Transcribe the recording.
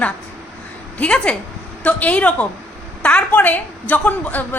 ঠিক আছে? তো এই রকম। তারপরে যখন